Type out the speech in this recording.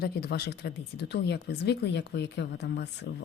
Так, і до ваших традицій, до того, як ви звикли, яке там у вас.